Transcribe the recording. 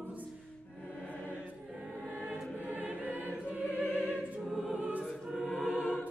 Et benedictus.